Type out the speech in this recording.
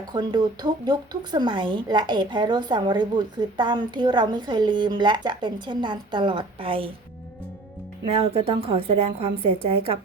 คนดูทุกยุคทุกสมัย และเอ๋ไพโรจน์ สังวริบุตรคือตั้มที่เราไม่เคยลืม และจะเป็นเช่นนั้นตลอดไป แม่ออยก็ต้องขอแสดงความเสียใจกับ